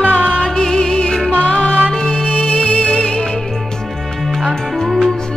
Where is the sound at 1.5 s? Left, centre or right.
Left.